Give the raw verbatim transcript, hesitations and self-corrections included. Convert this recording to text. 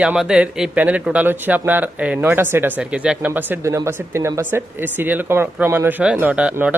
আমাদের এই প্যানেলে টোটাল হচ্ছে আপনার নয়টা সেট আছে আর কি, যে এক নাম্বার সেট, দুই নাম্বার সেট, তিন নাম্বার সেট, এই সিরিয়াল ক্রমান্বয়ে নয়টা নয়টা।